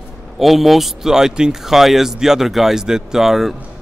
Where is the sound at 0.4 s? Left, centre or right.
Centre.